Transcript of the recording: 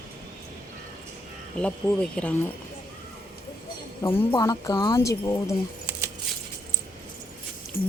எல்லாம் பூ வைக்கிறாங்க. ரொம்ப ஆனால் காஞ்சி போகுதுங்க.